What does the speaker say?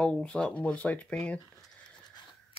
Hold something with a safety pin.